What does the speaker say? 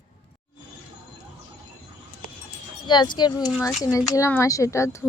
যে আজকে রুই মাছ এনেছিলাম আর সেটা।